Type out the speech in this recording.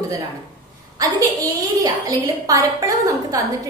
കൂടുതലാണ്. അതിന്റെ ഏരിയ അല്ലെങ്കിൽ പരപ്പളവ് നമുക്ക് തന്നിട്ടുണ്ട്.